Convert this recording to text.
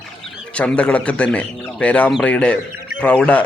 ചന്തകളൊക്കെ തന്നെ പേരാമ്പ്രയുടെ പ്രൗഢ